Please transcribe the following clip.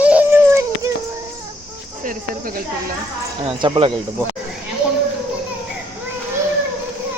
சரி, செருப்பு கழட்டிடலாம். ஆ, சப்பலை கழட்டு போ.